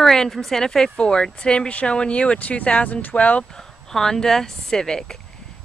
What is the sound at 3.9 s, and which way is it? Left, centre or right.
Speech, centre.